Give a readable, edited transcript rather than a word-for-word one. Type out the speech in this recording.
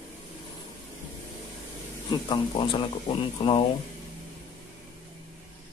Tang ponsel ke on keno.